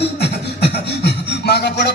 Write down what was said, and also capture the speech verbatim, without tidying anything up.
मागा पुढं.